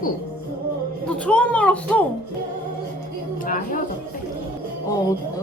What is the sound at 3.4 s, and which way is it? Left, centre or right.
Speech, left.